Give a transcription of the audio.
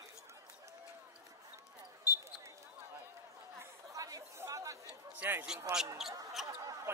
现在已经换。